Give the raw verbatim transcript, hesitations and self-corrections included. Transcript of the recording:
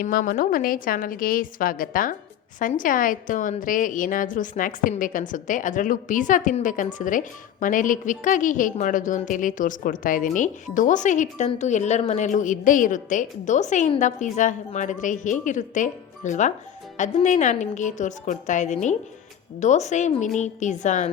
ನಿಮ್ಮ ಮನೋಮನೆ ಚಾನಲ್ಗೆ ಸ್ವಾಗತ. ಸಂಜೆ ಆಯಿತು ಅಂದರೆ ಏನಾದರೂ ಸ್ನ್ಯಾಕ್ಸ್ ತಿನ್ಬೇಕನ್ಸುತ್ತೆ, ಅದರಲ್ಲೂ ಪಿಜ್ಜಾ ತಿನ್ಬೇಕನ್ಸಿದ್ರೆ ಮನೆಯಲ್ಲಿ ಕ್ವಿಕ್ಕಾಗಿ ಹೇಗೆ ಮಾಡೋದು ಅಂತೇಳಿ ತೋರಿಸ್ಕೊಡ್ತಾ ಇದ್ದೀನಿ. ದೋಸೆ ಹಿಟ್ಟಂತೂ ಎಲ್ಲರ ಮನೆಯಲ್ಲೂ ಇದ್ದೇ ಇರುತ್ತೆ. ದೋಸೆಯಿಂದ ಪಿಜ್ಜಾ ಮಾಡಿದರೆ ಹೇಗಿರುತ್ತೆ ಅಲ್ವಾ, ಅದನ್ನೇ ನಾನು ನಿಮಗೆ ತೋರಿಸ್ಕೊಡ್ತಾ ಇದ್ದೀನಿ. Dosa mini pizza.